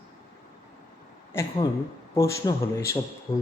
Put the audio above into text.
এখন প্রশ্ন হলো, এসব ভুল।